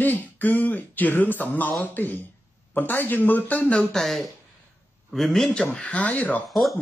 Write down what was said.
នេះគឺជារឿងសំណល់ទេ ប៉ុន្តែយើងមើលទៅនៅតែវាមានចំហាយរហូត។